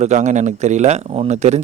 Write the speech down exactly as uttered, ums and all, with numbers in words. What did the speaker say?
இருக்காங்கன்னு எனக்கு தெரியல. ஒன்று தெரிஞ்சு.